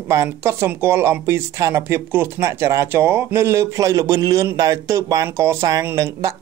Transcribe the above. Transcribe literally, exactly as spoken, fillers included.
បានកត់សម្គាល់អំពីស្ថានភាពគ្រោះថ្នាក់ចរាចរណ៍នៅលើផ្លូវល្បឿនលឿនដែលទើបបានកសាងនិងដាក់។